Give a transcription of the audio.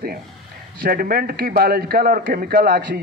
हैं। सेडिमेंट की बायोलॉजिकल और केमिकल ऑक्सीजन।